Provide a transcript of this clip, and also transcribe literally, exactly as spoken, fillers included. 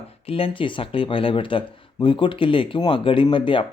किल्ल्यांची साखळी पाहायला भेटतात. भुईकोट किल्ले किंवा गडीमध्ये.